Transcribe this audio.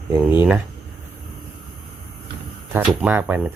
อย่างนี้นะ ถ้าสุกมากไปมัน